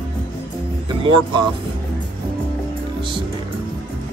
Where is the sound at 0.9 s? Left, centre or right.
Centre.